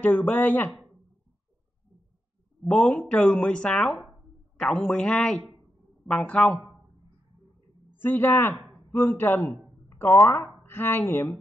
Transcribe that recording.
Trừ B nha. 4 trừ 16 cộng 12 bằng 0. Suy ra phương trình có hai nghiệm.